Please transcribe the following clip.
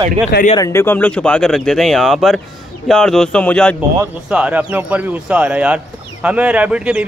बैठ गए। खैर यार अंडे को हम लोग छुपा कर रख देते हैं यहाँ पर। यार दोस्तों मुझे आज बहुत गुस्सा आ रहा है, अपने ऊपर भी गुस्सा आ रहा है यार। हमें रैबिट के बेबी।